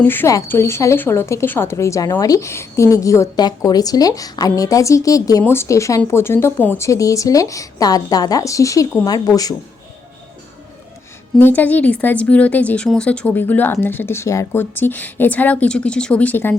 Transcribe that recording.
1941 সালে 16 থেকে 17ই জানুয়ারি তিনি গৃহত্যাগ করেছিলেন আর নেতাজিকে গেমো স্টেশন পর্যন্ত পৌঁছে দিয়েছিলেন তার দাদা শিশির কুমার বসু। নেতাজি রিসার্চ ব্যুরোতে যে সমস্ত ছবিগুলো আপনার সাথে শেয়ার করছি, এছাড়াও কিছু কিছু ছবি সেখান।